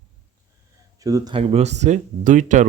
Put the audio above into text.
শুধু থাকবে হচ্ছে দুইটা।